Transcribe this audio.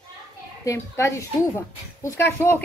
Tempo tá de chuva. Os cachorros.